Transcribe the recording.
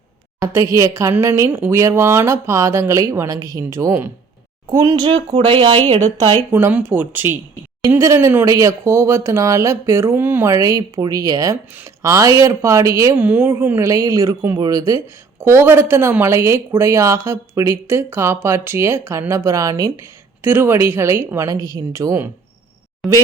அத்தகைய கண்ணனின் உயர்வான பாதங்களை வணங்குகின்றோம். குன்று குடையாய் எடுத்தாய் குணம் போற்றி. இந்திரனுடைய கோபத்தினால பெரும் மழை பொழிய ஆயர்பாடியே மூழ்கும் நிலையில் இருக்கும் பொழுது கோவர்த்தன மலையை குடையாக பிடித்து காப்பாற்றிய கண்ணபிரானின் திருவடிகளை வணங்குகின்றோம்.